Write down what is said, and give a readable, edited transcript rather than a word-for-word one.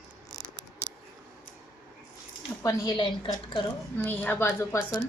आपण ही line cut करू. मी ह्या बाजूपासून.